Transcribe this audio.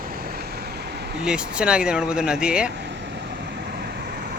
ಇಲ್ಲಿ ಎಷ್ಟು ಚೆನ್ನಾಗಿದೆ ನೋಡ್ಬೋದು ನದಿ.